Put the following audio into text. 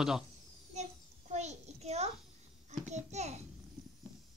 ほど。で、これいくよ。開けて。